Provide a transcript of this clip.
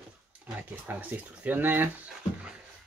Aquí están las instrucciones.